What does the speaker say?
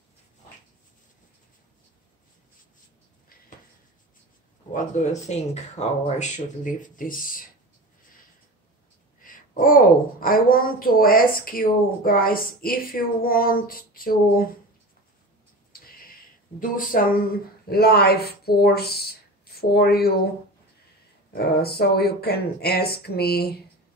What do you think, how I should leave this? Oh, I want to ask you guys if you want to do some live pours for you, so you can ask me.